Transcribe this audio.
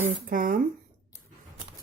Kam.